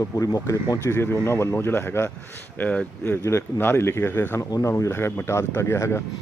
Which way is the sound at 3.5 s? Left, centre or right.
Left.